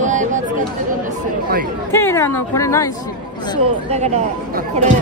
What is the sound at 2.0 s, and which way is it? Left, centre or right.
Speech, centre.